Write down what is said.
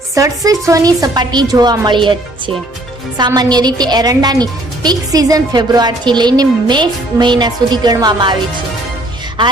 6700ની સપાટી જોવા મળી છે. સામાન્ય રીતે એરંડાની પીક સિઝન ફેબ્રુઆરીથી લઈને મે મહિના સુધી ગણવામાં આવે છે.